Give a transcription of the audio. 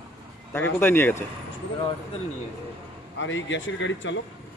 তাকে কোথায় নিয়ে গেছে? হসপিটাল নিয়ে গেছে। আর এই গ্যাসের গাড়ির চালক?